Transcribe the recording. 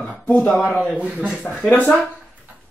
La puta barra de Windows esta asquerosa.